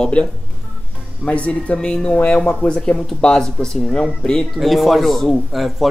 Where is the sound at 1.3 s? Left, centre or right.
Left.